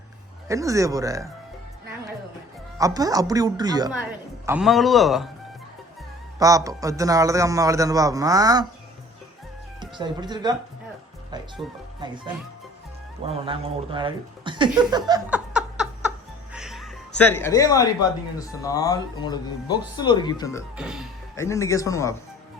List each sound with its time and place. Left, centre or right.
0.4 s a man's voice: centre
2.7 s a man's voice: centre
4.4 s speech: centre
6.4 s a man's voice: centre
9.8 s a man's voice: centre
11.6 s speech: centre
11.9 s a man's voice: centre
16.5 s music: centre
18.3 s speech: centre
20.7 s speech: centre
21.3 s speech: centre